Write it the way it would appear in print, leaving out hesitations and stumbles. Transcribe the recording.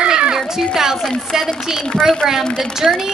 Their 2017 program, The Journey.